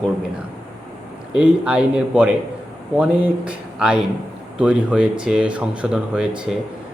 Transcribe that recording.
করবে না। এই আইনের পরে অনেক আইন তৈরি হয়েছে, সংশোধন হয়েছে।